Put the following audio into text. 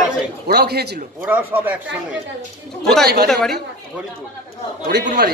ওরাও খেয়েছিল? ওরাও সব একসঙ্গে। কোথায় কোথায় বাড়ি? হরিপুর। হরিপুর বাড়ি।